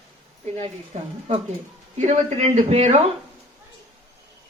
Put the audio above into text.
பின்னாடி இருக்காங்க. ஓகே, 22 பேரும்.